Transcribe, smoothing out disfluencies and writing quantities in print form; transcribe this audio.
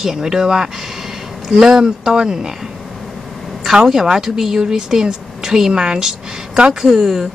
ขียนไว้ด้วยว่า เริ่มต้นเนี่ย เขาเขียนว่า to be used within 3 months ก็คือ